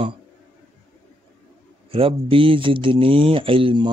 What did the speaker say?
रब्बी ज़िदनी इल्मा।